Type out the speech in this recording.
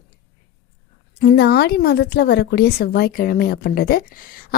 இந்த ஆடி மாதத்தில் வரக்கூடிய செவ்வாய்க்கிழமை அப்படின்றது.